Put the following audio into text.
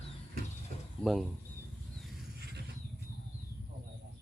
เบิ่ง